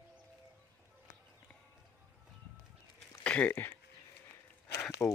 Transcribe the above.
OK.